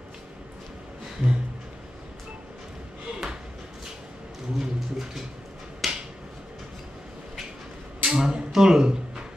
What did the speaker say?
Mantul.